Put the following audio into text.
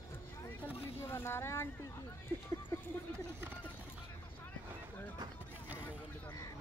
Uncle video बना रहे हैं आंटी की।